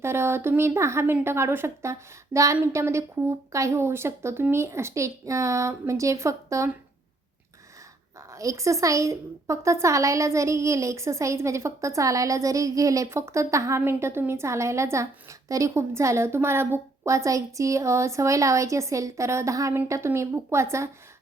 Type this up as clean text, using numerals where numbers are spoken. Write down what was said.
तर तुम्ही 10 मिनटं काढू शकता. 10 मिनटामध्ये खूप काही होऊ शकतं. तुम्ही म्हणजे फक्त एक्सरसाइज, फक्त चालायला जरी गेले, एक्सरसाइज म्हणजे फक्त चालायला जरी गेले, फक्त 10 मिनटं तुम्ही चालायला जा तरी खूप झालं. तुम्हाला बुक वाचायची सवय लावायची असेल तर 10 मिनटं तुम्ही बुक वाचा.